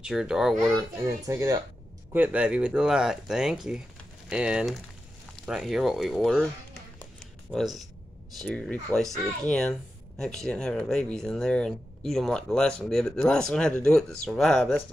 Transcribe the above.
To our water and then take it out. Quit, baby, with the light. Thank you. And right here, what we ordered was she replaced it again. I hope she didn't have her babies in there and eat them like the last one did, but the last one had to do it to survive. That's the